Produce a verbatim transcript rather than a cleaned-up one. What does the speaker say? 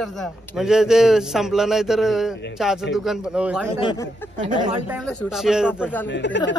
म्हणजे ते संपलं नाही तर चहाचं दुकान पण होय. शिव्या देतोय.